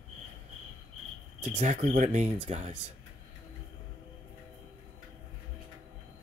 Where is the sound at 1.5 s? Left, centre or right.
Right.